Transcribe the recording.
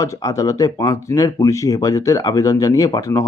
আদালতে 5 দিনের পুলিশি হেফাজতের আবেদন জানিয়ে পাঠানো।